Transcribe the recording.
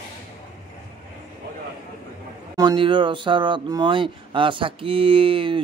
মন্দিৰৰ ওচৰত মই চাকি।